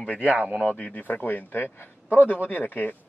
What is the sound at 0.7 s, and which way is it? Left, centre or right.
A man's voice, left.